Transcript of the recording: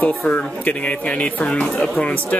For getting anything I need from opponent's deck.